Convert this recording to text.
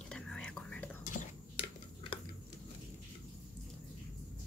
Yo también voy a comer dos.